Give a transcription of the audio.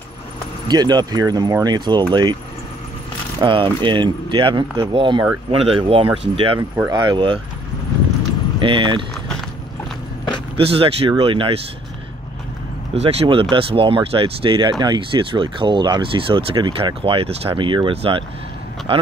Getting up here in the morning, it's a little late. In the Walmart, one of the Walmarts in Davenport, Iowa. And this is actually a really nice, this is actually one of the best Walmarts I had stayed at. Now you can see it's really cold, obviously, so it's going to be kind of quiet this time of year when it's not. I don't